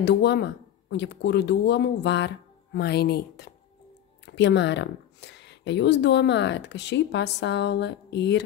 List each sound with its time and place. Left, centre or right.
0.0 s speech: left